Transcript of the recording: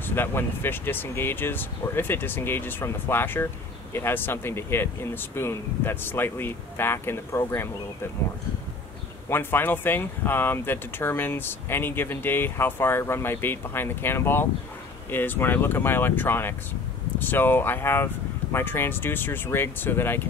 So that when the fish disengages, or if it disengages from the flasher, it has something to hit in the spoon that's slightly back in the program a little bit more. One final thing that determines any given day how far I run my bait behind the Kannonball is when I look at my electronics. So I have my transducers rigged so that I can